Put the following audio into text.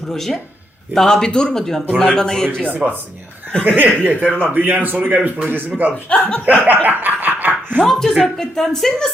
Proje? Daha bir dur mu diyorum? Bunlar bana yetiyor. Projesi batsın ya. Yeter ulan, dünyanın sonu gelmiş, projesi mi kalmış? Ne yapacağız hakikaten? Senin nasıl